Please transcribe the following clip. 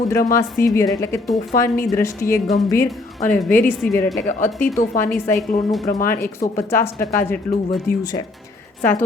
સમુદ્રમાં સિવિયર એટલે કે તોફાનની દ્રષ્ટિએ ગંભીર અને વેરી સિવિયર એટલે કે અતિ તોફાની સાયક્લોનનું પ્રમાણ 150% જેટલું વધ્યું છે. સાથો.